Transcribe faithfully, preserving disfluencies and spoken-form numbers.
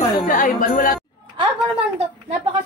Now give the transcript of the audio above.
Kay Ivan, wala. Ah, pa naman to. Napaka.